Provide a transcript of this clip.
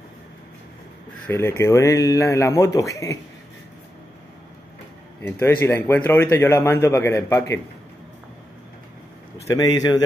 ¿Se le quedó en la moto o qué? Entonces, si la encuentro ahorita, yo la mando para que la empaquen. Usted me dice dónde.